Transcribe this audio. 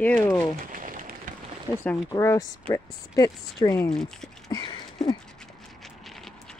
Ew. There's some gross spit strings.